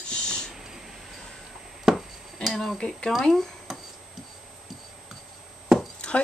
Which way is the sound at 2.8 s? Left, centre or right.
Centre.